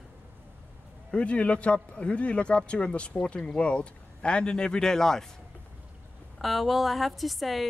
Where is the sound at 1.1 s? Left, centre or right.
Left.